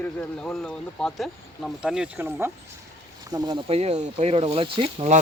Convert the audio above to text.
இருக்கிற லெவலில் வந்து பார்த்து நம்ம தண்ணி வச்சுக்கணும்னா நமக்கு அந்த பயிரோட வளர்ச்சி நல்லா.